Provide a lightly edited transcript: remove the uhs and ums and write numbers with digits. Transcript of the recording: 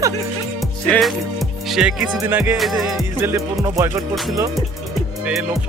সে সে কিছুদিন আগে এই যে ইসরায়েলি পণ্য বয়কট করছিল, সে লোক।